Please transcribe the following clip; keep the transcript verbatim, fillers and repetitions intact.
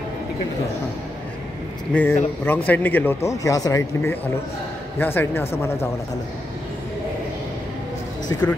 हां, मी रॉंग साईडने गेलो होतो, ह्या साईडने मी आलो. ह्या साईडने असं मला जावं लागलं. सिक्युरिटी.